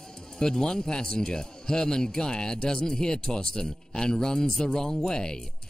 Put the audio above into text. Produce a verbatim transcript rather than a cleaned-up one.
But one passenger, Hermann Geyer, doesn't hear Torsten and runs the wrong way.